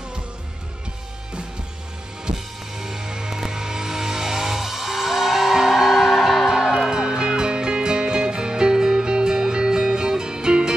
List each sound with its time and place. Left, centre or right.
2.3 s music: centre